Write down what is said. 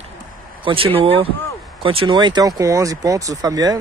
Continuou então com 11 pontos o Fabiano.